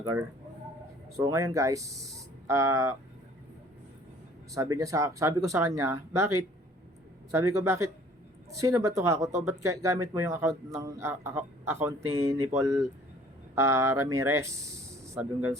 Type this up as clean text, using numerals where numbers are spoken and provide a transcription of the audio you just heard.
So ngayon guys, sabi ko sa kanya, bakit? Sabi ko, bakit? Sino ba to kako to? Ba't gamit mo yung account ni Paul Ramirez? Sabi ko ganun.